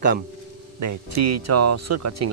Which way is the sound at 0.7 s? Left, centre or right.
Right.